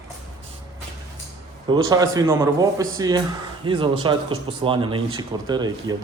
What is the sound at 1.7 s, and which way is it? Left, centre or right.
Speech, centre.